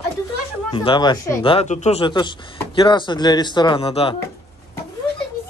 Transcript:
А тут тоже можно Давай. Кушать? Да, тут тоже, это ж терраса для ресторана, да. А почему тут нельзя?